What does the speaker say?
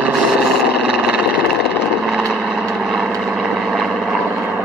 (no speech)